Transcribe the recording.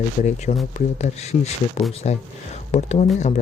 করে জনপ্রিয়তার শীর্ষে পৌঁছায়। বর্তমানে আমরা।